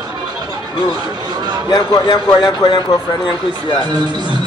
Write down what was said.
Bro, yɛnkɔ, yɛnkɔ, yɛnkɔ, yɛnkɔ, frɛ no yɛnkɔ si a.